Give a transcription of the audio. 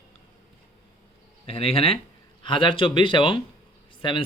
দেখেন এখানে 1024 এবং 7।